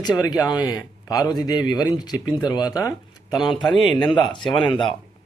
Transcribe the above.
చివరికి ఆమె పార్వతీదేవి వివరించి చెప్పిన తర్వాత తనే నింద, శివనింద.